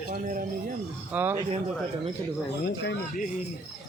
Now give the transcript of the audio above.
પાનેરાની છે ને. હા. એ અંદર મેં કીધું ભાઈ, હું કઈ બેહી નહીં.